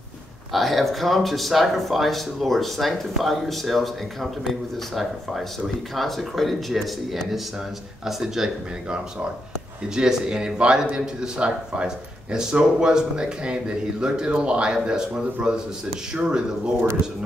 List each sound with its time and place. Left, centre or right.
0.5 s speech: centre
9.9 s speech: centre
16.2 s speech: centre